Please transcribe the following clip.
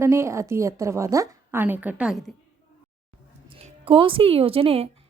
ಎರಡನೇ ಅತಿ ಎತ್ತರವಾದ ಅಣೆಕಟ್ಟಾಗಿದೆ. ಕೋಸಿ ಯೋಜನೆ.